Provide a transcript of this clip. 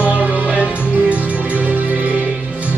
Sorrow and tears for your pains.